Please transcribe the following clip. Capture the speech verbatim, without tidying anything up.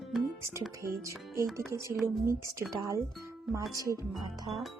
Mixed veg, এইদিকে ছিল mixed ডাল, মাছের মাথা।